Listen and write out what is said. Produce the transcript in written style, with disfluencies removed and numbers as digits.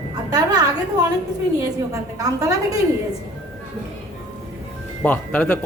আর তারপর আগে তো অনেক কিছুই নিয়েছি ওখান থেকে, আমতলা থেকেই নিয়েছি। বাহ, তাহলে তো।